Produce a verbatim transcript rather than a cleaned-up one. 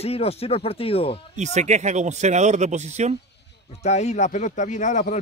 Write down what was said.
cero cero el partido. Y se queja como senador de oposición. Está ahí la pelota, viene ahora para el